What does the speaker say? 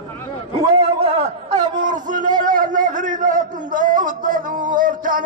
Wa, wa, aburẓen ala nafrida tenḍaw ḍḍadur, kan